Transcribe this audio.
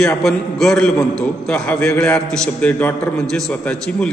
आपण गर्ल म्हणतो, तर हा वेगळ्या अर्थी शब्द आहे. डॉटर म्हणजे स्वतःची मुलगी.